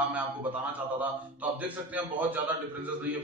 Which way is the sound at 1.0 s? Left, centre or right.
Right.